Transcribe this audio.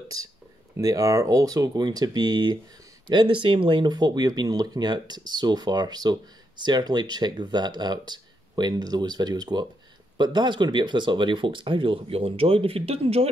They are also going to be in the same line of what we have been looking at so far, so certainly check that out when those videos go up. But that's going to be it for this little video, folks. I really hope you all enjoyed. And if you did enjoy it,